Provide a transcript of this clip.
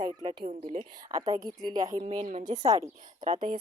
साईडला ठेवून दिले. आता घेतलेली आहे मेन म्हणजे साडी. तर आता हे.